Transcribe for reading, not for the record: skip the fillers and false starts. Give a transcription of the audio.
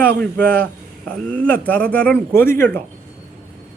ஆகும் இப்போ? நல்லா தர தரன்னு கொதிக்கட்டும்.